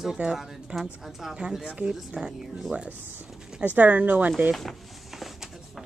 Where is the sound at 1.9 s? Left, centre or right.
Centre.